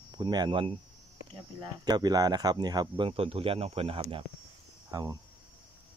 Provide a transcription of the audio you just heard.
คุณแม่นวล แก้วปิลา แก้วปิลานะครับนี่ครับเบื้องต้นทุเรียนน้องเพิ่นนะครับเนี่ย ครับผม